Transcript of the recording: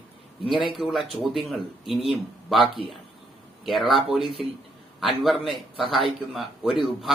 ഇങ്ങനെയൊക്കെയുള്ള ചോദ്യങ്ങൾ ഇനിയും ബാക്കിയാണ്. കേരള പോലീസിൽ അൻവറിനെ സഹായിക്കുന്ന ഒരു വിഭാഗം.